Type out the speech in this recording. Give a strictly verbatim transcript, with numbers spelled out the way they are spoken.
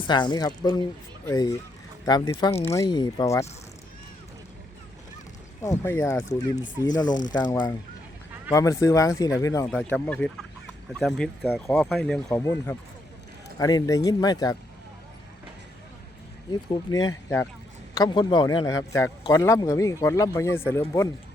สร้างนี่ครับเบิ่งไอ้ตามที่ฟังในประวัติ พ่อพญาสุรินทร์ศรีนรงค์จางวาง ว่ามันซื้อวางสิแหละพี่น้องถ้าจำบ่ผิดถ้าจำผิดก็ขออภัยเรื่องข้อมูลครับ อันนี้ได้ยินมาจาก YouTube เนี่ยจากคำคนเบาเนี่ยแหละครับ จากก่อนล่ำก็มีก่อนล่ำพญาเสลิมพล